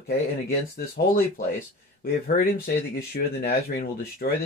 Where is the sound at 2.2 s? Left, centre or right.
Left.